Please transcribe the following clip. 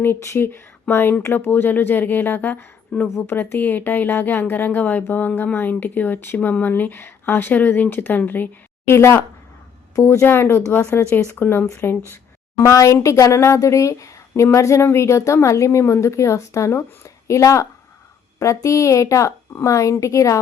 ఇచ్చి మా ఇంట్లో పూజలు జరిగేలాగా నువ్వు ప్రతి ఏటా ఇలాగే అంగరంగ వైభవంగా మా ఇంటికి వచ్చి మమ్మల్ని ఆశీర్వదించు తండ్రి. ఇలా పూజ అండ్ ఉద్వాసన చేసుకున్నాం ఫ్రెండ్స్. మా ఇంటి గణనాథుడి నిమజ్జనం వీడియోతో మళ్ళీ మీ ముందుకి వస్తాను. ఇలా ప్రతి ఏటా మా ఇంటికి.